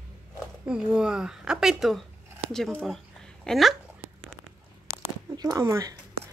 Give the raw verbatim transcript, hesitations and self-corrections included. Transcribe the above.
Wah, apa itu? Jempol. Enak? Coba Oma.